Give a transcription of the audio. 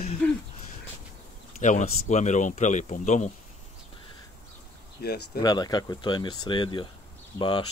Evo nas u Emirovom prelijepom domu. Jeste. Gledaj kako je to Emir sredio. Baš.